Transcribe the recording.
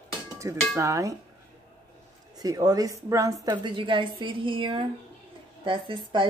To the side. See all this brown stuff that you guys see here? That's the spice.